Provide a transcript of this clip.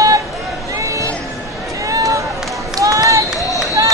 3, 2, 1, go!